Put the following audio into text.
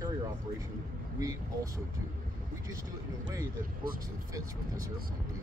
Carrier operation, we also do. We just do it in a way that works and fits with this airplane.